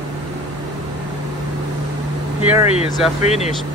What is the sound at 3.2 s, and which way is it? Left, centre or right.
Speech, centre.